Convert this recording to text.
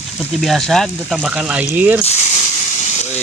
Seperti biasa kita tambahkan air.